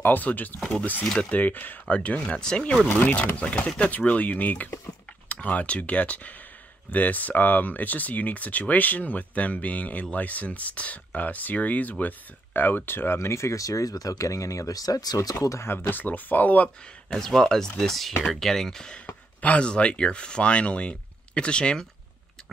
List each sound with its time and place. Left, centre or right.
0.0 s speech: left
15.6 s speech: left
17.1 s speech: centre
19.0 s speech: centre